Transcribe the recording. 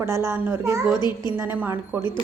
ಕೊಡಲ್ಲ ಅನ್ನೋರಿಗೆ ಗೋಧಿ ಹಿಟ್ಟಿಂದನೇ ಮಾಡಿಕೊಡಿ.